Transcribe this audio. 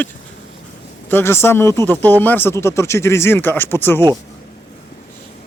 Так же саме отут, а в того Мерса тут торчить резинка аж по цього.